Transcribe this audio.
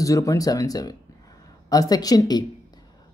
0.77. Section A.